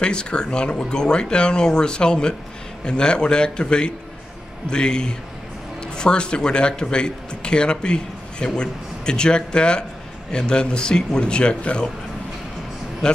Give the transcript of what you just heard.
Face curtain on it would go right down over his helmet, and that would activate the, first it would activate the canopy, it would eject that, and then the seat would eject out.